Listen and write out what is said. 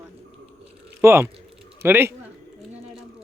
പോവാം, റെഡി.